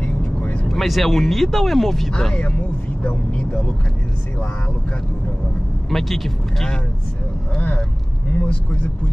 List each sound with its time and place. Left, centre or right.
0.0 s vehicle: left
0.7 s speech: centre
3.0 s speech: left
5.9 s speech: centre